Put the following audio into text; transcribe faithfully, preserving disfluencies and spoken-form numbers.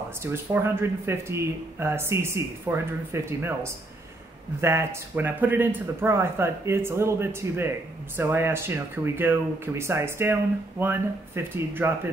It was four hundred fifty uh, C C, four hundred fifty mils, that when I put it into the bra, I thought it's a little bit too big. So I asked, you know, can we go, can we size down one fifty, drop it